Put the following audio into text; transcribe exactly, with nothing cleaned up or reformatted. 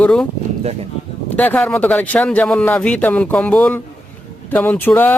গরু। হুম, দেখেন। দেখার মতো কালেকশন, যেমন নাভি তেমন কম্বল তেমন চূড়া।